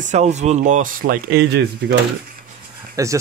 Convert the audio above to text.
Cells will last like ages because it's just